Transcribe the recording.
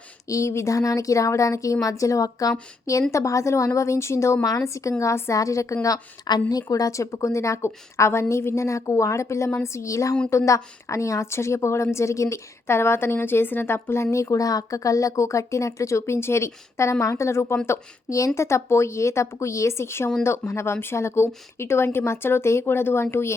ఈ విధానానికి రావడానికి మధ్యలో అక్క ఎంత బాధలు అనుభవించిందో మానసికంగా శారీరకంగా అన్నీ కూడా చెప్పుకుంది నాకు. అవన్నీ విన్న నాకు ఆడపిల్ల మనసు ఇలా ఉంటుందా అని ఆశ్చర్యపోవడం జరిగింది. తర్వాత నేను చేసిన తప్పులన్నీ కూడా అక్క కళ్ళకు కట్టినట్లు చూపించేది తన మాటల రూపంతో. ఎంత తప్పో, ఏ తప్పుకు ఏ శిక్ష ఉందో, మన వంశాలకు ఇటువంటి మచ్చలు తేయకూడదు అంటూ.